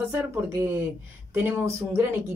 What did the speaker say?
Hacer porque tenemos un gran equipo.